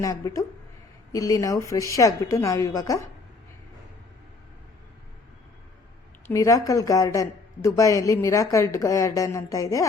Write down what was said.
ಆಗಿಬಿಟ್ಟು ಇಲ್ಲಿ ನಾವು ಫ್ರೆಶ್ ಆಗಿಬಿಟ್ಟು ನಾವಿವಾಗ ಮಿರಾಕಲ್ ಗಾರ್ಡನ್, ದುಬೈಯಲ್ಲಿ ಮಿರಾಕಲ್ ಗಾರ್ಡನ್ ಅಂತ ಇದೆ.